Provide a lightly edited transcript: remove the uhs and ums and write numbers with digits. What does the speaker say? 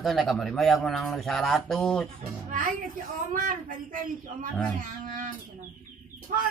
Kan kamari mah yang menang 100. Lain si Omar tadi teh si Omar neangan cenah.